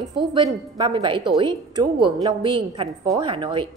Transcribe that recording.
Phú Vinh, 37 tuổi, trú quận Long Biên, thành phố Hà Nội.